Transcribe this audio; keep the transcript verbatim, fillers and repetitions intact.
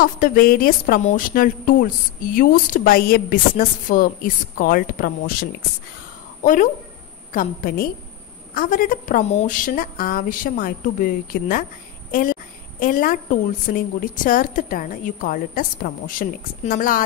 Of the various promotional tools used by a business firm is called promotion mix. ഒരു company അവരുടെ പ്രൊമോഷന് ആവശ്യമായിട്ട് ഉപയോഗിക്കുന്ന എല്ലാ എല്ലാ ടൂൾസിനെയും കൂടി ചേർത്തിട്ടാണ് you call it as promotion mix. നമ്മൾ.